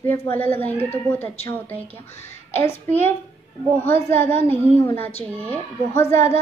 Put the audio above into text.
वाला लगाएंगे तो बहुत अच्छा होता है क्या? SPF बहुत ज़्यादा नहीं होना चाहिए, बहुत ज़्यादा।